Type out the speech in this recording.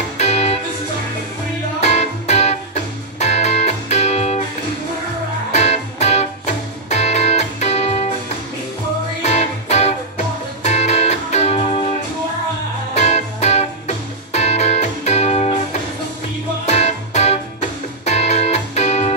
This time of freedom and human rights. Me bullying and private boys and